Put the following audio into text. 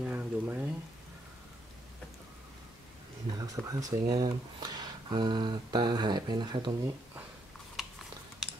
งามอยู่ไหม นี่นะครับสภาพสวยงาม ตาหายไปนะครับตรงนี้